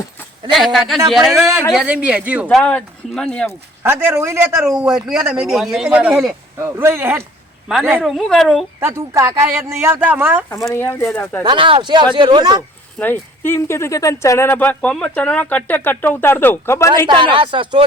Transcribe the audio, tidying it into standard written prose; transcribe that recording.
એટલે કાકા ઘેર હેડો યાર, ઘેર જઈને બેસજો. જા, મને આવું. હા, તે રોઈ લે, તાર રોવું હોય એટલું યાર, અમે બેહીએ. એટલે બેહી લે. રોઈ લે હેડ. માને રો હું કરું? તા તું કાકા યાદ નહીં આવતા આમાં? અમને અહીંયા દે આવતા. ના ના, આવશે આવશે, રો ના. નહીં, ટીમ કીધું કે તને ચણાના કોમમાં ચણાના કટ્ટે કટ્ટો ઉતાર દઉં, ખબર નહીં તને. તારા સસો.